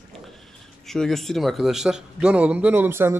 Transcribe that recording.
Şöyle göstereyim arkadaşlar. Dön oğlum, dön oğlum sen de.